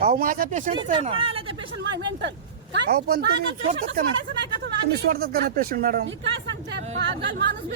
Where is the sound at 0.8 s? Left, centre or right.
Right.